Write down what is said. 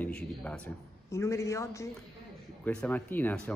Medici di base. I numeri di oggi? Questa mattina stiamo